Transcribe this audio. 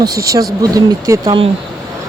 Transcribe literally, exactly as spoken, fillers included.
Зараз будемо йти там.